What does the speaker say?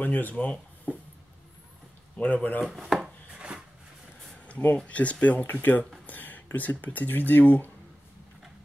Soigneusement. Voilà, voilà. Bon, j'espère en tout cas que cette petite vidéo.